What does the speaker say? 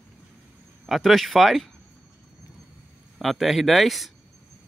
A Trustfire, a TR10.